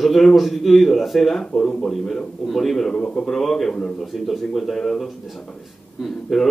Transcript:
Nosotros hemos sustituido la cera por un polímero que hemos comprobado que a unos 250 grados desaparece. Pero